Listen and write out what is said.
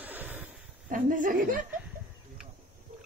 तान्दै सकेन।